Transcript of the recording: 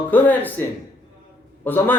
Bakıversin. O zaman.